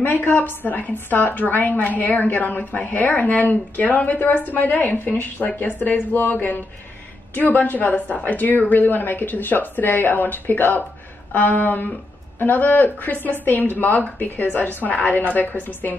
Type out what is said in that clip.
Makeup so that I can start drying my hair and get on with my hair and then get on with the rest of my day and finish like yesterday's vlog and do a bunch of other stuff. I do really want to make it to the shops today. I want to pick up another Christmas themed mug because I just want to add another Christmas themed